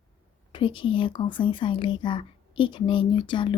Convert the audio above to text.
ထွေးခင်ရဲ့ကုန်စိမ်းဆိုင်လေးကအိခနဲညွတ်ကြ။